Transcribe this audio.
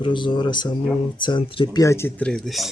Прозора, самому центрі 5,3 десь.